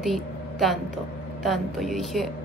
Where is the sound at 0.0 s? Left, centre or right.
Centre.